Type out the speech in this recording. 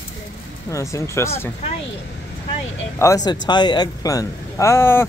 Oh, that's interesting. Oh, Thai eggplant. Oh, it's a Thai eggplant. Oh,